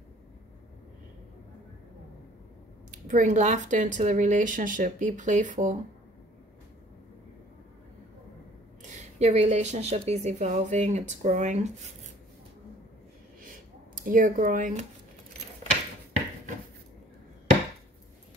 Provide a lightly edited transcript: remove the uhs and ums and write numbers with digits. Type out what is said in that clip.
Bring laughter into the relationship. Be playful. Your relationship is evolving. It's growing. You're growing.